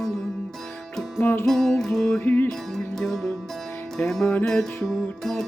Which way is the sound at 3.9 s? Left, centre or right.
Centre.